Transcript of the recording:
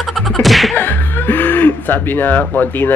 Sabi na konti na.